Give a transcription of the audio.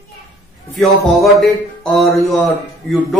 If you have forgot it or you don't.